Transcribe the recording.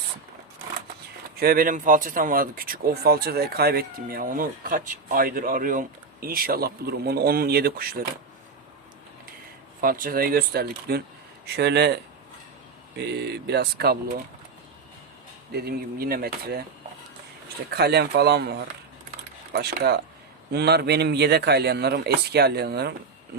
Şöyle benim falçatam vardı. Küçük, o falçatayı kaybettim ya. Onu kaç aydır arıyorum. İnşallah bulurum onu. Onun yedek kuşları. Falçatayı gösterdik dün. Şöyle biraz kablo. Dediğim gibi yine metre. İşte kalem falan var. Başka bunlar benim yedek alyanlarım, eski alyanlarım.